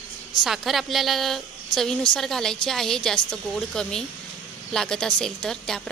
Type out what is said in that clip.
साखर आपल्याला चवीनुसार घालायची आहे, जास्त गोड कमी लागत असेल तर त्या.